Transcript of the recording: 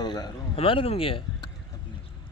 होगा। हमारे रूम गया है।